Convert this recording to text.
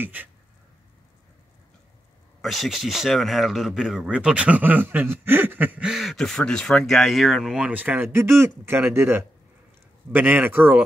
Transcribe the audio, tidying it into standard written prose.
Our 67 had a little bit of a ripple to him, and this front guy here on one was kind of did a banana curl.